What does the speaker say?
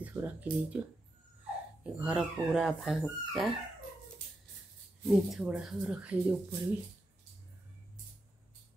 ସବୁ ରଖିଦେଇଛୁ। ଘର ପୁରା ଫାଙ୍କା, ଜିନିଷ ଗୁଡ଼ା ସବୁ ରଖାଯାଇଛି ଉପରେ ବି।